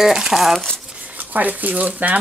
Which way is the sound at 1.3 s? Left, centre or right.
Right.